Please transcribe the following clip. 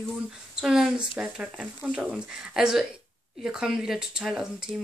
Sondern es bleibt halt einfach unter uns. Also, wir kommen wieder total aus dem Thema.